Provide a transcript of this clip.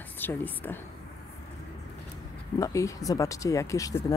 Strzeliste. No i zobaczcie, jakie sztywne.